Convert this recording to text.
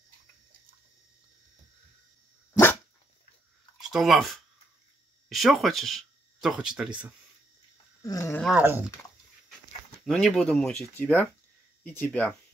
Что, Ваф? Еще хочешь? Что хочет Алиса? Ну не буду мучить тебя и тебя.